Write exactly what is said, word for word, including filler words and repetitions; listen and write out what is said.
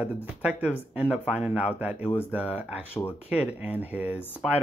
The detectives end up finding out that it was the actual kid and his spider.